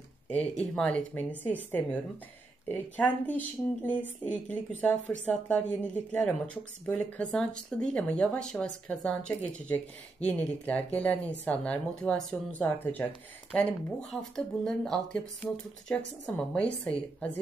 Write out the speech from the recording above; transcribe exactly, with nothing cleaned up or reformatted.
E, ihmal etmenizi istemiyorum. E, kendi işinizle ilgili güzel fırsatlar, yenilikler ama çok böyle kazançlı değil ama yavaş yavaş kazanca geçecek yenilikler, gelen insanlar, motivasyonunuz artacak. Yani bu hafta bunların altyapısını oturtacaksınız ama Mayıs ayı, Haziran